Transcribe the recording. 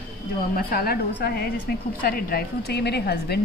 जो मसाला डोसा है जिसमें खूब सारे ड्राई फ्रूट्स है, ये मेरे हस्बैंड।